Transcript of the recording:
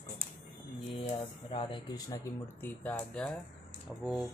ये अब राधा कृष्णा की मूर्ति पे आ गया। अब वो।